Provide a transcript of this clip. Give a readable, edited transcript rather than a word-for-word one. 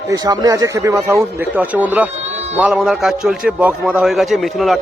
এই সামনে আছে খেপিমা সাউন্ড, দেখতে পাচ্ছ বন্ধুরা, মাল বাঁধার কাজ চলছে, বক্স বাঁধা হয়ে গেছে, মেথিনল।